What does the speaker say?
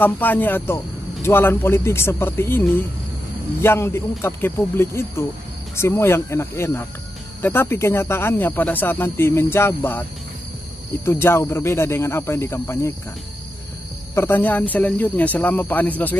Kampanye atau jualan politik seperti ini yang diungkap ke publik itu semua yang enak-enak. Tetapi kenyataannya pada saat nanti menjabat itu jauh berbeda dengan apa yang dikampanyekan. Pertanyaan selanjutnya, selama Pak Anies Baswedan